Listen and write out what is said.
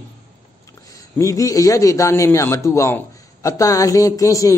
မည်သည့်အရပ်ဒေသနှင့်မျှမတူအောင် အသံအလျင်ကင်းရှင်း။